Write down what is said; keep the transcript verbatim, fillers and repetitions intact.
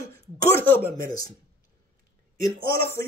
Good herbal medicine. In order for